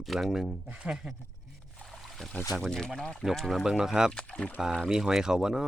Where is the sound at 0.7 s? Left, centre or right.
Centre.